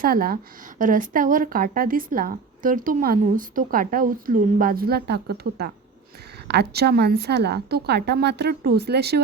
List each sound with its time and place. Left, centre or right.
0.0 s speech: right